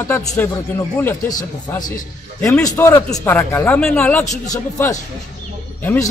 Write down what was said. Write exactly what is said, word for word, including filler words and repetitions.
Τους στο Ευρωκοινοβούλιο αυτές τις αποφάσεις, εμείς τώρα τους παρακαλάμε να αλλάξουν τις αποφάσεις τους. Εμείς